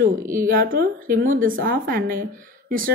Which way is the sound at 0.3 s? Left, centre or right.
Right.